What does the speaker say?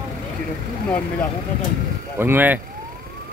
Tirou tudo nós no meio da rua pra cair. Pois não é?